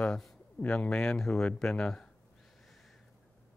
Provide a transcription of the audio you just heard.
A young man who had been a